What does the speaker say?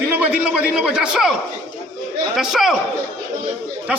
390, 390, 390, 400, 400।